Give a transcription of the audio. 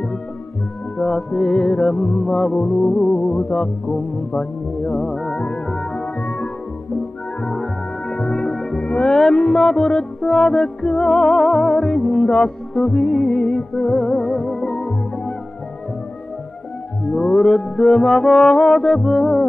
Stasera m'ha voluto accompagnare e m'ha portato ccà dint'a stu vico, l'urdema vota pe'